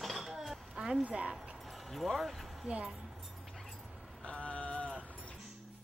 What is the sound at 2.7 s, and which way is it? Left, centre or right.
Speech, right.